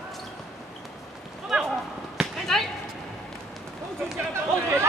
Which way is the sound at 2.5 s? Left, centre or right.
Centre.